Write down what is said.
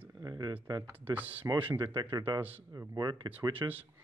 Is that this motion detector does work, it switches.